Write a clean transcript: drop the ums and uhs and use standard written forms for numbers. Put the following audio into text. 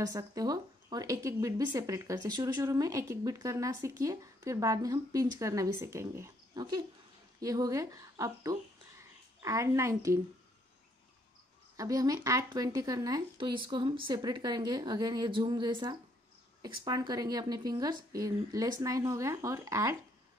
कर सकते हो और एक एक बीट भी सेपरेट कर सकते। शुरू शुरू में एक एक बीट करना सीखिए, फिर बाद में हम पिंच करना भी सीखेंगे। ओके, ये हो गए up to add 19। अभी हमें ऐड 20 करना है, तो इसको हम सेपरेट करेंगे। अगेन ये जूम जैसा एक्सपांड करेंगे अपने फिंगर्स, ये लेस 9 हो गया और ऐड।